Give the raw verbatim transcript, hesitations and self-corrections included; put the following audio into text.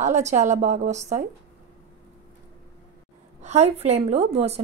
చాలా చాలా బాగా వస్తాయి. హై ఫ్లేమ్లో దోశ.